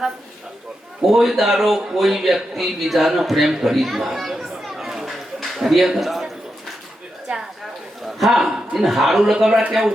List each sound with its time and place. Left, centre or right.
1.0 s a man's voice: centre
7.3 s a sound: right
8.0 s a man's voice: centre